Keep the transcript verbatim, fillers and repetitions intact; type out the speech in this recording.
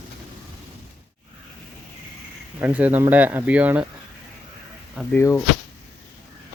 Friends, ഇത് നമ്മുടെ അബിയോ ആണ്. അബിയോ.